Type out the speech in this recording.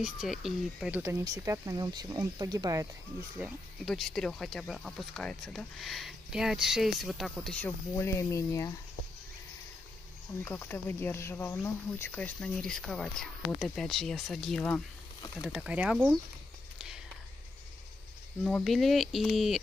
Листья, и пойдут они все пятнами. В общем, он погибает, если до 4 хотя бы опускается, да. 5-6, вот так вот еще более-менее он как-то выдерживал. Но лучше, конечно, не рисковать. Вот опять же я садила когда-то корягу, нобели и